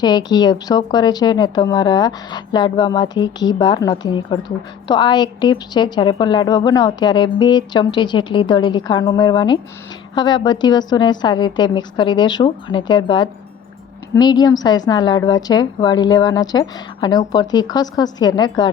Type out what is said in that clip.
છે ઘી એબ્ઝોર્બ કરે છે અને તમારા લાડવામાંથી ઘી બહાર નથી નીકળતું. તો આ એક ટિપ્સ છે, જ્યારે પણ લાડવા બનાવો ત્યારે 2 ચમચી જેટલી દળેલી ખાંડ ઉમેરવાની. હવે આ બધી વસ્તુને સારી રીતે મિક્સ કરી દઈશું અને ત્યારબાદ મીડિયમ સાઇઝના લાડવા છે વાળી લેવાના છે અને ઉપરથી ખસખસથી એને.